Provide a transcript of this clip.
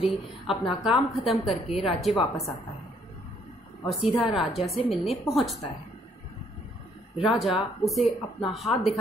अपना काम खत्म करके राज्य वापस आता है और सीधा राजा से मिलने पहुंचता है। राजा उसे अपना हाथ दिखा।